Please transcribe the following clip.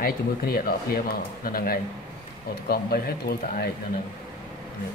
ឯកជាមួយគ្នាដកឃ្លាមកនៅហ្នឹងឯងឧបករណ៍3ហើយទួលតែឯកនៅហ្នឹង។